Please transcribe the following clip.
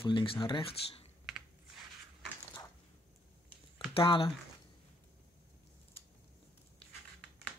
Van links naar rechts. Totale.